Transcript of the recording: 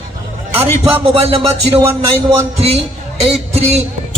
Arifa, mobile number 0191383।